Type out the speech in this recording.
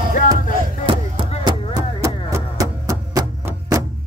Down the nitty gritty right here.